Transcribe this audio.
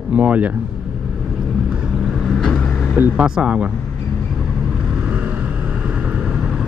Molha. Ele passa água.